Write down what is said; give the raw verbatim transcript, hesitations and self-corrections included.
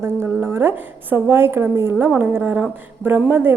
மாதங்களில் வர செவ்வாய்க்கிழமைகளில் வணங்குறாராம். பிரம்மதேவ.